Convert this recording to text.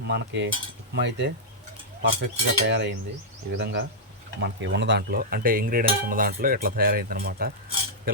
మనకి ఉప్మా అయితే పర్ఫెక్ట్గా తయారైంది. ఈ విధంగా మనకి ఉన్న దాంట్లో, అంటే ఇంగ్రీడియంట్స్ ఉన్న దాంట్లో ఇట్లా తయారైంది అనమాట.